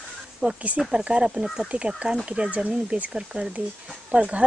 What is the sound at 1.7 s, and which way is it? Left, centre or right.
Speech, right.